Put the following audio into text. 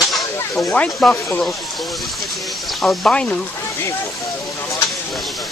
A white buffalo. Albino.